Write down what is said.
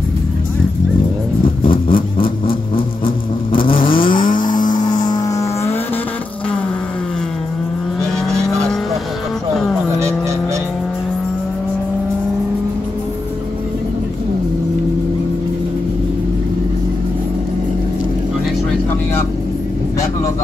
Very, very nice throttle control from the left-hand lane. Your next race coming up, Battle of the